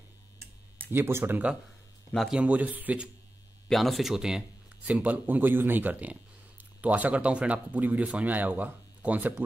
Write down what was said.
ये push button का, ना कि हम वो जो switch piano switch होते हैं सिंपल, उनको यूज़ नहीं करते हैं। तो आशा करता हूँ फ्रेंड आपको पूरी वीडियो समझ में आया होगा, कॉन्सेप्ट पूरा।